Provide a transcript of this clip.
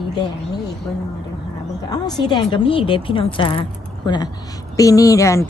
แดงมีอีกบ่นอ เดี๋ยวหาเบิ่งก่อน อ๋อ สีแดงก็มีอีกเด้พี่น้องจ๋า พุ้นน่ะ ปีนี้เดี๋ยว